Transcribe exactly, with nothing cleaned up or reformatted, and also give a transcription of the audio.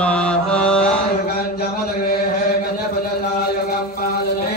जमदग्नेः गजपजलायुगं।